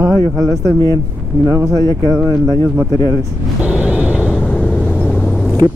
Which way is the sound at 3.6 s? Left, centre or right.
Centre.